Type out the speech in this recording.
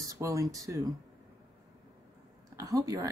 Swelling too. I hope you are